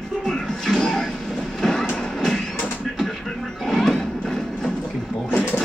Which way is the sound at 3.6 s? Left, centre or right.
Centre.